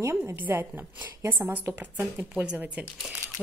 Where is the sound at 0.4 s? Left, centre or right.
Right.